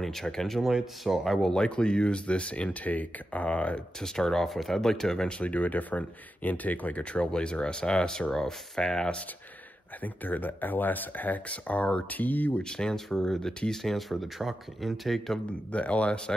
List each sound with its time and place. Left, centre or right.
0.0 s speech: centre; by 3.8 s left
4.0 s speech: centre
5.4 s speech: left
7.0 s speech: left
7.2 s speech: centre
10.0 s speech: left
12.6 s speech: centre
13.5 s speech: left
13.8 s speech: centre
15.7 s speech: left